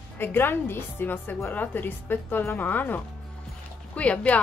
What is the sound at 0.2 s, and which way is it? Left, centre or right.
Speech, left.